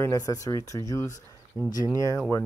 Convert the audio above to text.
Necessary to use Engineer when